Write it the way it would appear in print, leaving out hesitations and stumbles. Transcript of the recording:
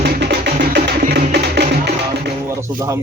వరసుధాం.